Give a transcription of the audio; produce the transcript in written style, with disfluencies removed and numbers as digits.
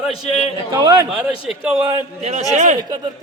1200 51. 1251. 1300. 71.